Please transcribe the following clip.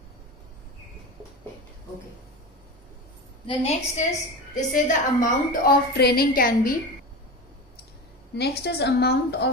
Okay. The next is, they say the amount of training can be. Next is amount of